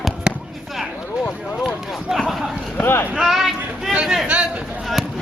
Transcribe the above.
Грай!